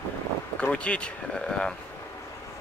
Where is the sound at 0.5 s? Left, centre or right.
Left.